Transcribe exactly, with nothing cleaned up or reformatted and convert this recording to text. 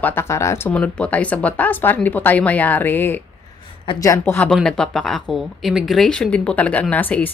Patakaran, sumunod po tayo sa batas para hindi po tayo mayari. At dyan po habang nagpapak ako, immigration din po talaga ang nasa isip.